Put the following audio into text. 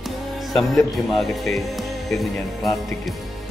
സംലഭ്യമാകട്ടെ എന്ന് ഞാൻ പ്രാർത്ഥിക്കുന്നു.